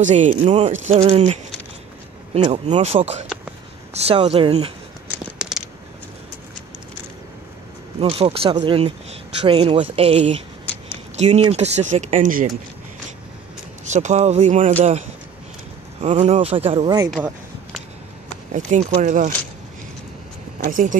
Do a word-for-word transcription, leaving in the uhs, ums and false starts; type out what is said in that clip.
Was a Northern, no, Norfolk Southern, Norfolk Southern train with a Union Pacific engine. So probably one of the, I don't know if I got it right, but I think one of the, I think the